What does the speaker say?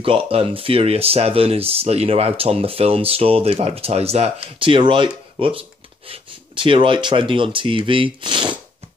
Got Furious 7 is, like, you know, out on the film store. They've advertised that. To your right, whoops. To your right, trending on TV.